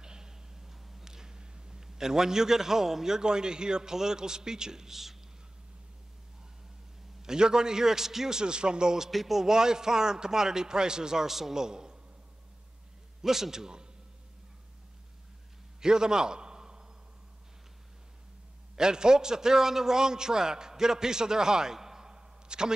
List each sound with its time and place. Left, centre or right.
0.0 s speech: centre
7.2 s a man's voice: centre
9.1 s a man's voice: centre
13.2 s a man's voice: centre
15.8 s a sound: centre
18.8 s a man's voice: centre